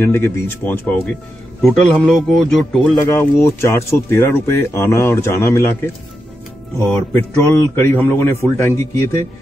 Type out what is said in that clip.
घंटे के बीच पहुंच पाओगे। टोटल हम लोगों को जो टोल लगा वो 413 रुपये आना और जाना मिला के, और पेट्रोल करीब हम लोगों ने फुल टैंकी किए थे।